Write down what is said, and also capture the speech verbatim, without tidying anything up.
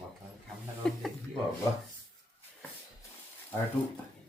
ঠান্ডা গরম। বাবা, আর একটু।